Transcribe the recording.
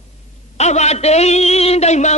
အဘတိန်တိုင်းမှာ